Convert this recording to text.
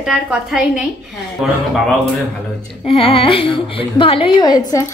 এটা আর কথাই নেই। বাবাও বলে ভালো হয়েছে। হ্যাঁ ভালোই হয়েছে।